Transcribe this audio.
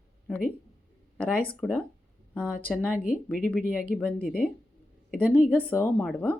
ನೋಡಿ, ರೈಸ್ ಕೂಡ ಚೆನ್ನಾಗಿ ಬಿಡಿ ಬಿಡಿಯಾಗಿ ಬಂದಿದೆ. ಇದನ್ನು ಈಗ ಸರ್ವ್ ಮಾಡುವ.